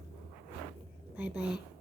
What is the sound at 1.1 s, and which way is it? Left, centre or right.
Speech, centre.